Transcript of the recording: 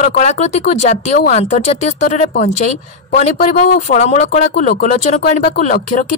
କଳାକୃତିକୁ ଜାତୀୟ ଓ ଆନ୍ତର୍ଜାତୀୟ ସ୍ତରରେ ପହଞ୍ଚାଇ ପନିପରିବା ଓ ଫଳମୂଳ କଳାକୁ ଲୋକଲୋଚନକୁ ଆଣିବାକୁ ଲକ୍ଷ୍ୟ ରଖି।